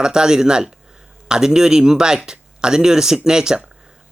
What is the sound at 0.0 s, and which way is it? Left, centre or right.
Speech, centre.